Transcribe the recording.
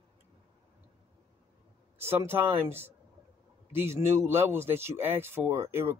Sometimes these new levels that you ask for, it